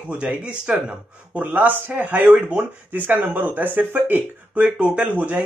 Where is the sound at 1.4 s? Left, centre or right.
Right.